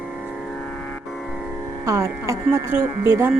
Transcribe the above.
আর একমাত্র বেদান্ত।